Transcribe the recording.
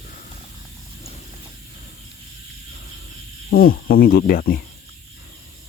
โอ้ บ่มีหลุดแบบนี้